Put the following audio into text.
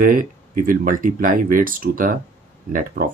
We will multiply weights to the net profit.